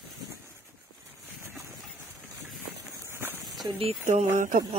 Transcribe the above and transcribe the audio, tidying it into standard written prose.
So dito mga